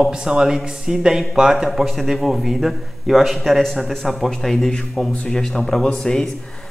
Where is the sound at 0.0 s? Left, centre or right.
Centre.